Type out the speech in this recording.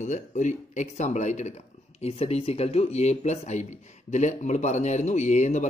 ഒരു എക്സാമ്പിൾ ആയിട്ട് എടുക്കാം. Z is equal to a plus I b. ഇതിൽ നമ്മൾ പറഞ്ഞായിരുന്നു എ എന്ന്.